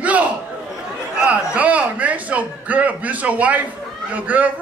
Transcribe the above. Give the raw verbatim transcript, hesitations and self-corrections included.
No! Ah, dog, man, it's your girl, bitch, your wife, your girlfriend.